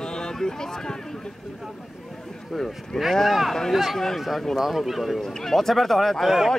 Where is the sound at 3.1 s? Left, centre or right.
Centre.